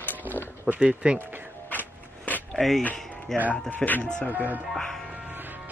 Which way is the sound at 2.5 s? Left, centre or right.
Centre.